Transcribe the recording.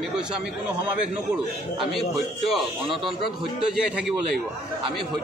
আমি কৈছোঁ আমি কোনো সমাৱেশ নকৰোঁ। আমি সত্য, গণতন্ত্ৰত সত্য জীয়াই থাকিব লাগিব। আমি।